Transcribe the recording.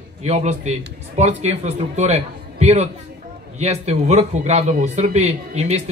I oblasti sportske infrastrukture. Pirot jeste u vrhu gradova u Srbiji i mislim